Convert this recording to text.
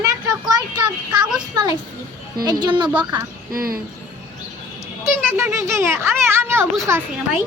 আমি একটা কয়েকটা কাগজ পালাইছি, এর জন্য বকা। আমিও বুঝতে পারছি না ভাই।